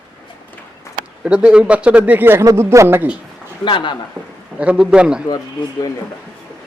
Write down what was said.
এটা দিয়ে ওই বাচ্চাটা দিয়ে কি এখনো দুধ দোয়ান নাকি? না না না, এখন দুধ দোয়ান না? দুধ দোয়নি ওটা।